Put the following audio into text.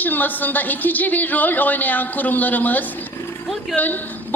Taşınmasında itici bir rol oynayan kurumlarımız bugün.